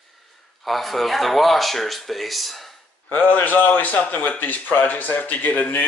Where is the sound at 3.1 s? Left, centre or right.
Left.